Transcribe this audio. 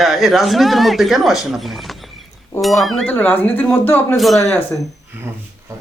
এই রাজনীতির মধ্যে কেন আসেন আপনি? ও, আপনি তাহলে রাজনীতির মধ্যেও আপনি জড়াই আছেন।